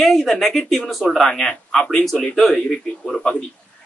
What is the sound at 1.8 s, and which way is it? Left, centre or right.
A man's voice, left.